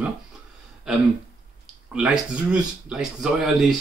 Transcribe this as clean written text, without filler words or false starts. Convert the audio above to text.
Ne? Leicht süß, leicht säuerlich.